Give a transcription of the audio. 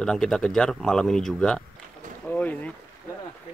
Sedang kita kejar malam ini juga. Oh, ini.